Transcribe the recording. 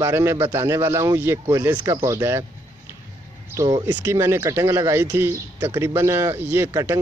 बारे में बताने वाला हूँ। ये कोलियस का पौधा है, तो इसकी मैंने कटिंग लगाई थी। तकरीबन ये कटिंग।